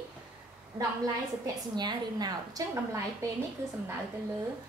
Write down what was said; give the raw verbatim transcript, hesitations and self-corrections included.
តម្លៃសតិសញ្ញាឬណោត។ អញ្ចឹងតម្លៃ P នេះគឺសំដៅទៅលើ